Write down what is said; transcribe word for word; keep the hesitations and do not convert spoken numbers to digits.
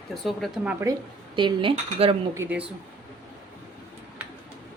તો સૌપ્રથમ આપણે તેલને ગરમ મૂકી દઈશું.